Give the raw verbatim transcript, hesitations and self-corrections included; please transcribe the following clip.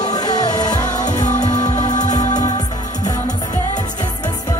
Реалност, двама с теб ще сме.